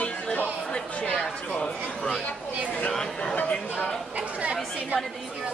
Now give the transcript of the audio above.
Neat little flip chair, it's called. Right. Have you seen one of these?